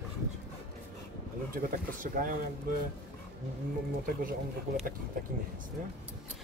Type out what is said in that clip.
A ludzie go tak postrzegają jakby, mimo tego, że on w ogóle taki nie jest, nie?